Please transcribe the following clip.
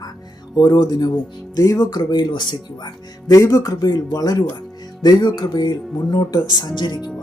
ഓരോ ദിനവും ദൈവകൃപയിൽ വസിക്കുവാൻ, ദൈവകൃപയിൽ വളരുവാൻ, ദൈവകൃപയിൽ മുന്നോട്ട് സഞ്ചരിക്കുവാൻ.